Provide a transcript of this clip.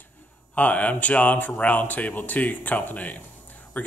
Hi, I'm John from Round Table Tea Company. We're